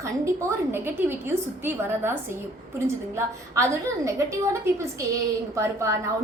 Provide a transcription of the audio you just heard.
கண்டிப்பாக ஒரு நெகட்டிவிட்டியும் சுற்றி வரதான் செய்யும். புரிஞ்சுதுங்களா? அதோட நெகட்டிவான பீப்புள்ஸ்க்கு, ஏ இங்கே பாருப்பா, நான்.